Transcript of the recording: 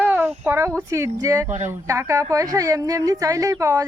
করা উচিত যে করা উচিত। টাকা পয়সা এমনি এমনি চাইলেই পাওয়া।